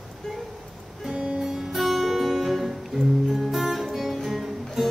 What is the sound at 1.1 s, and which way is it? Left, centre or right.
Music, right.